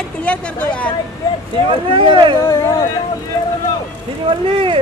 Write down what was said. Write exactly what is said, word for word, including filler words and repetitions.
Clear कर दो यार। श्रीवल्ली। श्रीवल्ली।